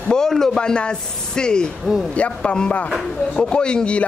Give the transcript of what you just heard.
Boloba na se ya pamba koko ingila.